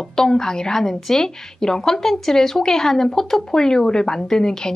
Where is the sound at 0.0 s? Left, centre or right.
Centre.